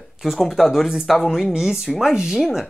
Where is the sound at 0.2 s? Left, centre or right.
Centre.